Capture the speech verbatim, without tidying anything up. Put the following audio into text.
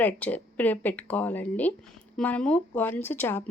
Spread చే పెట్టుకోవాలండి. మనము వన్స్ చేప.